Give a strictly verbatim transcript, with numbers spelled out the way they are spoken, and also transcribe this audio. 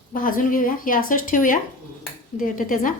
भाजून घेऊया. हे असंच ठेवूया देठ त्याचा.